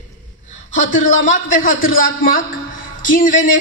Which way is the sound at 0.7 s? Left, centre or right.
Left.